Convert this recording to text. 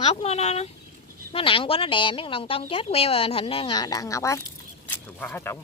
Ốc nó nặng quá, nó đè mấy con lòng tông chết queo rồi Thịnh Đà Ngọc ơi. Quá trọng.